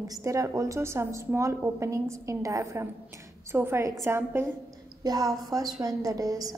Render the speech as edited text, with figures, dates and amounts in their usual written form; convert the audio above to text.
There are also some small openings in diaphragm. So for example, you have first one, that is